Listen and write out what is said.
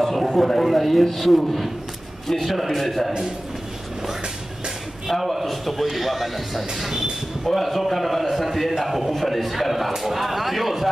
Kombo na Yesu. Mission na bino eza nini? Awa tosi toboyi liwa bana santi. Oyo azokana bana santi, ye akokufa na esika na bango. Yo oza.